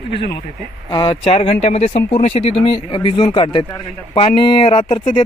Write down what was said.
भिजून होते ते. 4 घंट्यामध्ये संपूर्ण शेती तुम्ही भिजवून काढतायत. 4 घंट्यात. पाणी रात्रचं देत.